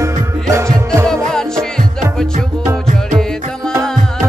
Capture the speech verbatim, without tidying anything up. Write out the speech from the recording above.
یا چې ته روان شې زه په چغو ژړېدمه.